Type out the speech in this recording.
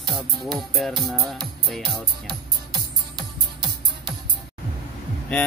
Subwoofer na pre-out niya. Ayan.